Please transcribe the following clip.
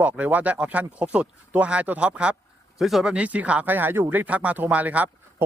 บอกเลยว่าได้ออปชั่นครบสุดตัวไฮตัวท็อปครับ สวยๆ แบบนี้สีขาวใครหาอยู่รีบทักมาโทรมาเลยครับ